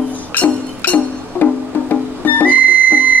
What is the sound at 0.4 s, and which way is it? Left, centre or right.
Music, left.